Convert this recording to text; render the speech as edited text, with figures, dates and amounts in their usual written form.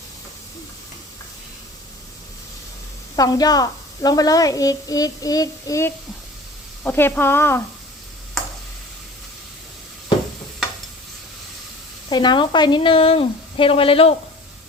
สองย่อลงไปเลย อีกอีกอีกอีก โอเคพอ ใส่น้ำลงไปนิดนึง เทลงไปเลยลูก